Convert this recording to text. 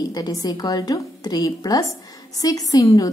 That is equal to 3 plus 6 into